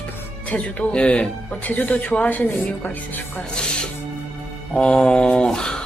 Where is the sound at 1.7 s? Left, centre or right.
Left.